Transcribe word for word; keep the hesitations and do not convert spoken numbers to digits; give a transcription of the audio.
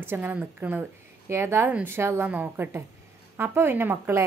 അങ്ങനെ നിൽക്കണത്. ഏതായാലും ഇൻഷാ അള്ളാ നോക്കട്ടെ. അപ്പോൾ പിന്നെ മക്കളെ.